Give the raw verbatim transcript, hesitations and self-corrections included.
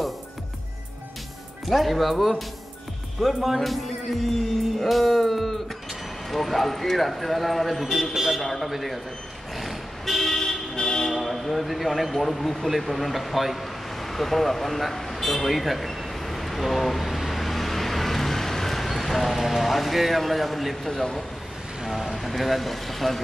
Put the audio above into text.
এই বাবু, good morning Siliguri. তো কালকে রাত্রেবেলা আমাদের ঢুকতে ঢুকতে প্রায় বারোটা বেজে গেছে। যদি অনেক বড় গ্রুপ হলে এই প্রবলেমটা হয়, তো কোনো ব্যাপার না, তো হয়েই থাকে। তো আজকে আমরা যাবো লেপচা যাবো, এখান থেকে প্রায় দশটার সময়।